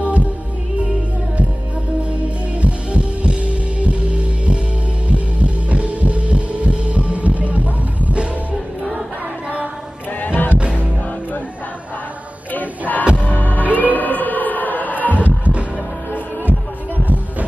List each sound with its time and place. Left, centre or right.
0.0 s music: right
2.0 s heart sounds: right
5.0 s throbbing: right
10.2 s music: left
12.5 s music: left
13.7 s a sound: left
15.1 s music: right